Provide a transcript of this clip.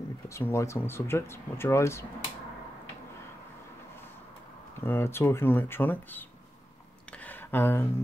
Let me put some light on the subject. Watch your eyes. Talking Electronics. And